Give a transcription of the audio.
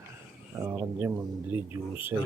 Orange, മുന്തിരി juice.